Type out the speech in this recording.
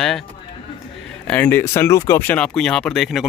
है। And sunroof के option आपको यहाँ पर देखने को।